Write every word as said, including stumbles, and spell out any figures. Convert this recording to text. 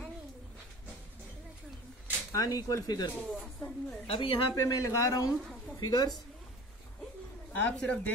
Unequal figure को। अभी यहाँ पे मैं लगा रहा हूँ फिगर्स, आप सिर्फ देख।